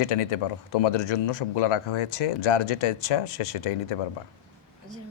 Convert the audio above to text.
যেটা নিতে পারো, তোমাদের জন্য সবগুলো রাখা হয়েছে, যার যেটা ইচ্ছা সে সেটাই নিতে পারবা।